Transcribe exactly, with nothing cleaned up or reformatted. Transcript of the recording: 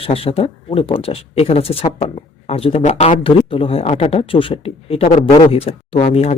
সাত সাতা উনপঞ্চাশ, এখানে আছে ছাপ্পান্ন। আর যদি আমরা আট ধরি তাহলে হয় আট আটা চৌষট্টি, এটা আবার বড় হয়ে যায়। তো আমি আগে।